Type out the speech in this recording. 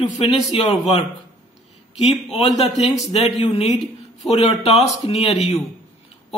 To finish your work. Keep all the things that you need for your task near you.